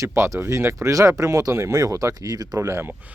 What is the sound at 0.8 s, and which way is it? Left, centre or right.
Speech, right.